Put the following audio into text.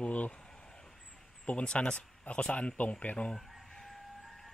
Pupunta sana ako sa Antong pero.